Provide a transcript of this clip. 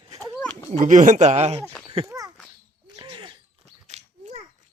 ಗುಬ್ಬಿ ಬಂತ?